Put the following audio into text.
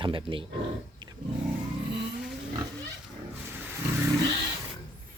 ทำแบบนี้